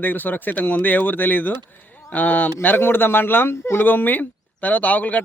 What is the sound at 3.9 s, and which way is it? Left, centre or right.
Speech, left.